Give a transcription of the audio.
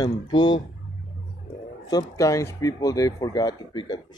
Pool. Sometimes people, they forgot to pick up.